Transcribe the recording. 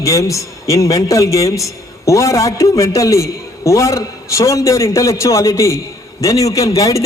Games, in mental games, who are active mentally, who are shown their intellectuality, then you can guide.